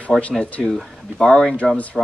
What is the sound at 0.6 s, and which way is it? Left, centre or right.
Speech, centre.